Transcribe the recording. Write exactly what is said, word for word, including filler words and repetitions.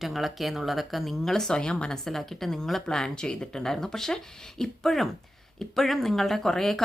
കുറ്റങ്ങളൊക്കെ എന്നുള്ളതൊക്കെ നിങ്ങൾ സ്വയം മനസ്സിലാക്കിയിട്ട് നിങ്ങൾ പ്ലാൻ ചെയ്തിട്ടുണ്ടായിരുന്നു. പക്ഷേ ഇപ്പോഴും ഇപ്പോഴും നിങ്ങളുടെ കുറേ.